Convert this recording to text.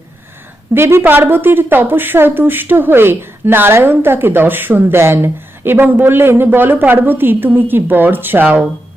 দেবী পার্বতীর তপস্যায় তুষ্ট হয়ে নারায়ণ তাকে দর্শন দেন এবং বললেন, বলো পার্বতী, তুমি কি বর চাও?